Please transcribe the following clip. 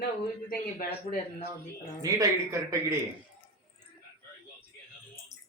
ಉರಿದಂಗೆ ಬೆಳಗುಡಿ ಅದನ್ನ ದೀಪ. ನೀಟಾಗಿ ಇಡಿ, ಕರೆಕ್ಟಾಗಿ ಇಡಿ.